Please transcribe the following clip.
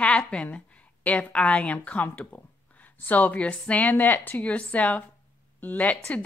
Happen if I am comfortable. So if you're saying that to yourself, let